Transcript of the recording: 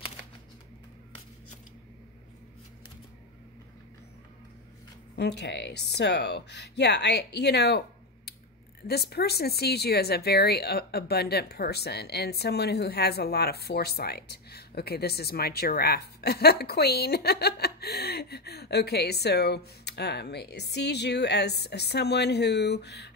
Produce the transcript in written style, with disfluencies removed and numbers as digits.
Okay, so yeah, you know, this person sees you as a very abundant person and someone who has a lot of foresight. Okay, this is my giraffe queen. Okay, so sees you as someone who